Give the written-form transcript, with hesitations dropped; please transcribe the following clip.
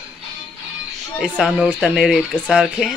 Էսա նոր տներ էլ կսարքեն։